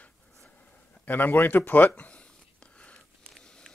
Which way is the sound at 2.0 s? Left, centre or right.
Left.